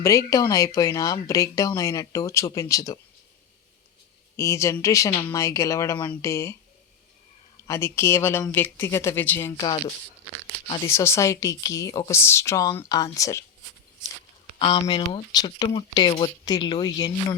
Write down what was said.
Break down అయిపోయినా break down అయినట్టు చూపించదు. ఈ జనరేషన్ అమ్మాయి గెలవడం అంటే అది కేవలం వ్యక్తిగత విజయం కాదు, అది సొసైటీకి ఒక స్ట్రాంగ్ ఆన్సర్. ఆమెను చుట్టుముట్టే ఒత్తిళ్ళు ఎన్ను.